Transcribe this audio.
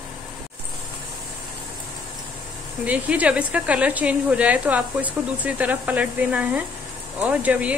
देखिए जब इसका कलर चेंज हो जाए तो आपको इसको दूसरी तरफ पलट देना है और जब ये